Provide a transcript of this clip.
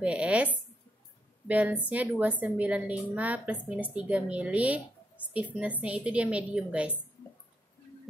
BS. Balance-nya 295 plus minus 3 mili. Stiffness-nya itu dia medium guys.